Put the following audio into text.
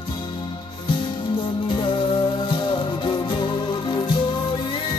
너무나도 모르고.